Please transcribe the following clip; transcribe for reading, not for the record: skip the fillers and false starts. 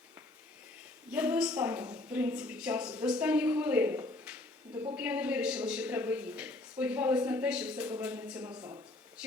Я до останнього, в принципі, часу, до останньої хвилини, допоки я не вирішила, що треба їхати. Сподівалась на те, що все повернеться назад.